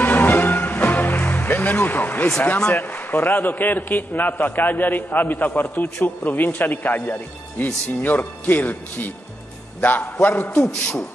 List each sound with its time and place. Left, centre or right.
0.0 s music: left
2.7 s a man's voice: left
10.7 s speech: centre